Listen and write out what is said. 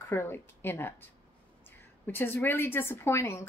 acrylic in it, which is really disappointing.